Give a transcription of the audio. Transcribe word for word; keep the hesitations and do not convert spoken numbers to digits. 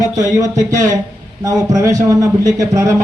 ಒಂಬತ್ತು ಐವತ್ತಕ್ಕೆ ನಾವು ಪ್ರವೇಶವನ್ನು ಬಿಡಲಿಕ್ಕೆ ಪ್ರಾರಂಭ.